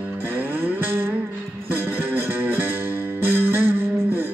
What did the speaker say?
(no speech)